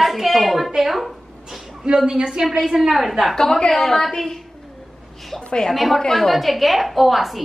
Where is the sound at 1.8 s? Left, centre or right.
Right.